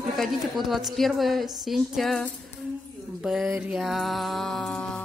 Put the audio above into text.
Приходите по 21 сентября.